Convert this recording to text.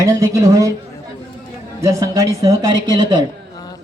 Final देखील होईल जर संघाने सहकार्य केलं तर.